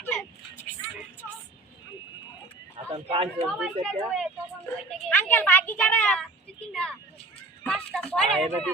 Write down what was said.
Uncle বাকি যারা তিনটা পাঁচটা ছয়টা। এবার।